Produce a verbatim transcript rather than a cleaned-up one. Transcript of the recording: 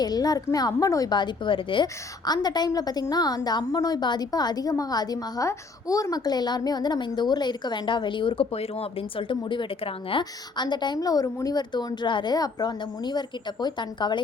எல்லாருக்குமே அம்மை நோய் பாதிப்பு வருது. அந்த டைமில் பார்த்திங்கன்னா அந்த அம்மை நோய் பாதிப்பு அதிகமாக அதிகமாக ஊர் மக்கள் எல்லாருமே வந்து நம்ம இந்த ஊரில் இருக்க வேண்டாம், வெளியூருக்கு போயிடுவோம் அப்படின்னு சொல்லிட்டு முடிவெடுக்கிறாங்க. அந்த டைமில் ஒரு முனிவர் தோன்றுறாரு. அப்புறம் அந்த முனிவர்கிட்ட போய் தன் கவலை.